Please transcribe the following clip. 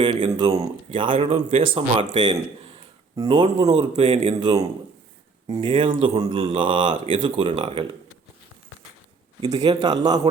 என்றும் யாரிடம் பேச மாட்டேன், நோன்பு நோற்பேன் என்றும் நேர்ந்து கொண்டுள்ளார் என்று கூறினார்கள். இது கேட்ட அல்லாஹ்.